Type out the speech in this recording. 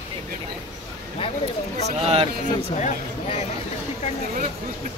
Sir.